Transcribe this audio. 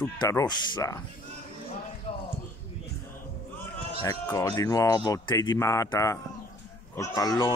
Tutta rossa. Ecco di nuovo Teddy Mata col pallone.